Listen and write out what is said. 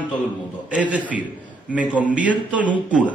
Todo el mundo. Es decir, me convierto en un cura.